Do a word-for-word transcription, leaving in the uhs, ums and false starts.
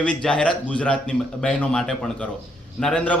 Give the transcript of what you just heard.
એવી જ જાહેરાત ગુજરાતની બહેનો માટે પણ કરો. નરેન્દ્ર.